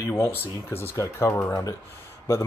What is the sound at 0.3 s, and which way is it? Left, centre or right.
Speech, left.